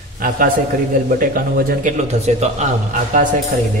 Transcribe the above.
આકાશે ખરીદેલ બટેકાનું વજન કેટલું થશે? તો આમ આકાશે ખરીદેલ.